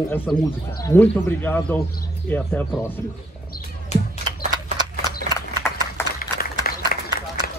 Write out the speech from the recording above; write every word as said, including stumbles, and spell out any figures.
Essa música. Muito obrigado e até a próxima.